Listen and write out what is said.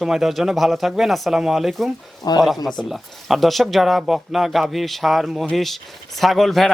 সময় দেওয়ার জন্য। ভালো থাকবেন। আসসালামু আলাইকুম ওয়া রাহমাতুল্লাহ। আর দর্শক, যারা বকনা, গাভী, ষাঁড়, মহিষ, ছাগল, ভেড়া।